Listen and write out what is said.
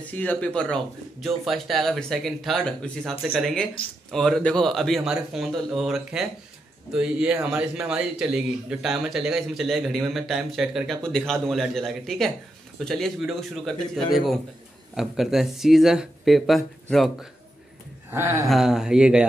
Scissor paper rock, जो first आएगा फिर सेकंड थर्ड, उस हिसाब से करेंगे। और देखो अभी हमारे फ़ोन तो हो रखे हैं, तो ये हमारे इसमें हमारी चलेगी, जो टाइमर चलेगा इसमें चलेगा घड़ी में, मैं टाइम सेट करके आपको दिखा दूंगा लाइट जला के, ठीक है। तो चलिए इस वीडियो को शुरू करते हैं। तो देखो अब करते हैं scissor paper rock. हाँ ये गया।